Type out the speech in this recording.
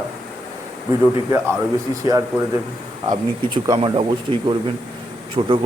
ভিডিওটিকে আরও বেশি শেয়ার করে দেবেন। আপনি কিছু কমেন্ট অবশ্যই করবেন, ছোটো।